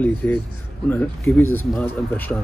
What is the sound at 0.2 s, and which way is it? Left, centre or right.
Speech, centre.